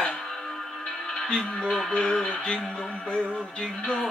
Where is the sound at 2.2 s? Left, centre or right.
Centre.